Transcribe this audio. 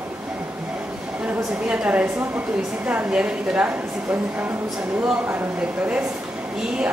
Bueno, Josefina, te agradecemos por tu visita al Diario Litoral y si puedes dejarnos un saludo a los lectores y